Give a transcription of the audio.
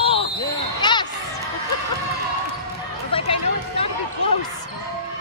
Yes! I was like, I know it's got to be close.